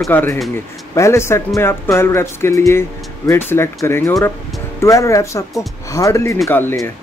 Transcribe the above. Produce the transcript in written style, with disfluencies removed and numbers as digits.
प्रकार रहेंगे। पहले सेट में आप 12 रेप्स के लिए वेट सिलेक्ट करेंगे और अब 12 रेप्स आपको हार्डली निकालने हैं।